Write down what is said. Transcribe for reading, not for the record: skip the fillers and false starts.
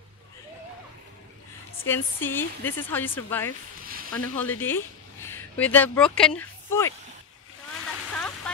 As you can see, this is how you survive on a holiday with a broken foot. Kita orang dah sampai.